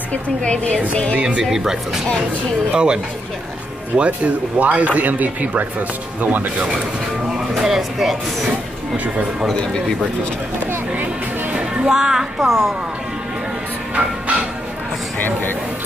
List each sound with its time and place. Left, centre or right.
0.1 s a woman's voice: left
1.6 s speech: centre; by 6.5 s right
7.2 s speech: centre
11.5 s music: right
11.9 s speech: centre
12.4 s speech: centre